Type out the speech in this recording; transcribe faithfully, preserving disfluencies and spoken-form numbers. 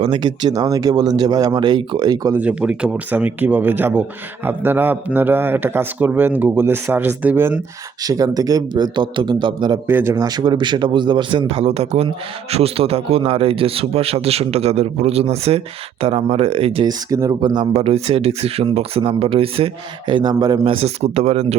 অনেকে অনেকে বলেন যে ভাই, আমার এই এই কলেজে পরীক্ষা পড়ছে, আমি কিভাবে যাব? আপনারা আপনারা একটা কাজ করবেন, গুগলে সার্চ দিবেন, সেখান থেকে তথ্য কিন্তু আপনারা পেয়ে যাবেন। আশা করি বিষয়টা বুঝতে পারছেন। ভালো থাকুন, সুস্থ থাকুন। আর এই যে সুপার সাজেশনটা যাদের প্রয়োজন আছে, তারা আমার এই যে স্ক্রিনের উপর নাম্বার রয়েছে, ডিসক্রিপশন বক্সে নাম্বার রয়েছে, এই নাম্বারে মেসেজ করতে পারেন।